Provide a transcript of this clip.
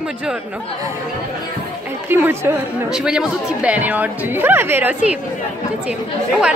Primo giorno. È il primo giorno. Ci vogliamo tutti bene oggi. Però è vero, sì. Sì. Oh, guarda.